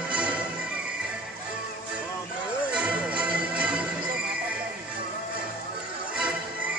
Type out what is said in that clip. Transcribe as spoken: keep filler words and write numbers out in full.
(no speech)